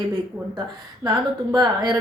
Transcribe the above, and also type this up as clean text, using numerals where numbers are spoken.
ಬೇಕು ಅಂತ. ನಾನು ತುಂಬ.